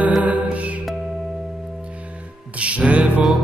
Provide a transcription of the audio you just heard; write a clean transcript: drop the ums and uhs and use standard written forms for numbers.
Drzewo.